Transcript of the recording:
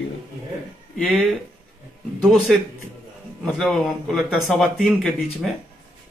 ये 2 से मतलब हमको लगता है 3:15 के बीच में।